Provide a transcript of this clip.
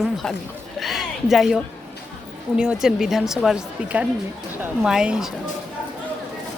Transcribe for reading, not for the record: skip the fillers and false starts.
ভাগ্য। যাই হোক, উনি হচ্ছেন বিধানসভার স্পিকার মায়েই।